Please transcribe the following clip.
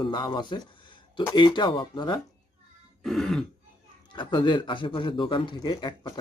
নাম আছে। তো এইটাও আপনারা আপনাদের আশেপাশের দোকান থেকে এক পাতা।